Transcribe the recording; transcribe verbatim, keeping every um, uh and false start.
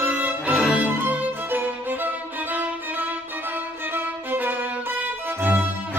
(no speech)